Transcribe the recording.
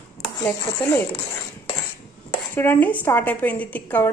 లేకపోతే లేదు. చూడండి, స్టార్ట్ అయిపోయింది థిక్ అవ్వడం.